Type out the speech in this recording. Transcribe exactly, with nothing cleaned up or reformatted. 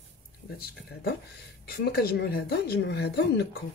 بهذا الشكل هذا. كيف ما كنجمعوا هذا نجمعوا هذا ونكو.